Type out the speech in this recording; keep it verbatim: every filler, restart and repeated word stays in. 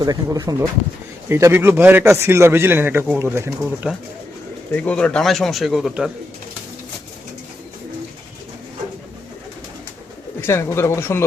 দেখেন কত সুন্দর। এইটা বিপ্লব ভাইয়ের একটা সিলভার বেজিলেনের একটা কবুতর। দেখেন কবুতরটা, তো এই কবুতরটা ডানায় সমস্যা এই কবুতরটার। দেখছেন কবুতরটা কত সুন্দর।